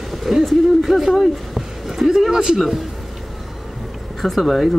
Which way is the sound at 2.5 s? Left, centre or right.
Centre.